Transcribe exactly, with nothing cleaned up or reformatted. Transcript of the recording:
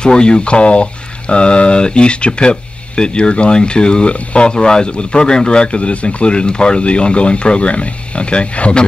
Before you call uh, East Chapip, that you're going to authorize it with the program director, that it's included in part of the ongoing programming, okay? Okay.